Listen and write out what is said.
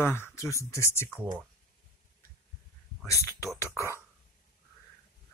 Тріснуте стекло. Ось тут отако.